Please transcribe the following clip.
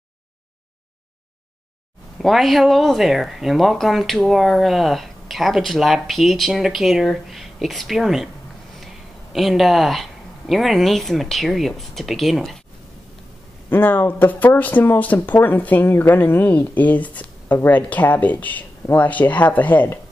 Why, hello there, and welcome to our Cabbage Lab pH indicator experiment. And you're going to need some materials to begin with. Now, the first and most important thing you're going to need is a red cabbage. Well, actually, half a head.